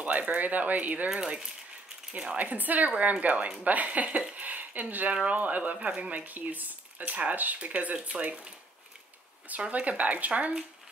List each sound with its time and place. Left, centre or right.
0.0 s speech: right
1.1 s speech: centre
2.1 s speech: right
9.5 s speech: right